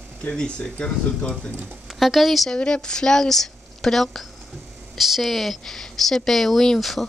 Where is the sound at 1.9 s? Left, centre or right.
Centre.